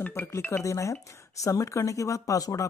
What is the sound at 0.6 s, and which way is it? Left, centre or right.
Speech, left.